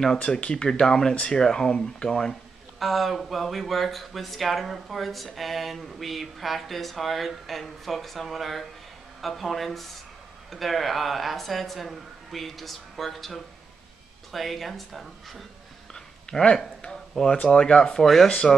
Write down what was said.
To keep your dominance here at home going? Well, we work with scouting reports and we practice hard and focus on what our opponents, their assets, and we just work to play against them. All right. Well, that's all I got for you. So